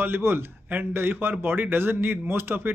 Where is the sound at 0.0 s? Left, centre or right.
Right.